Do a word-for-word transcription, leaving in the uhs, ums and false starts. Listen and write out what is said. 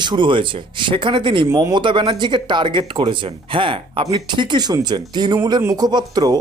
শুরু হয়েছে। সেখানে তিনি মমতা ব্যানার্জিকে টার্গেট করেছেন। হ্যাঁ, আপনি ঠিকই শুনছেন, তৃণমূলের মুখপাত্র।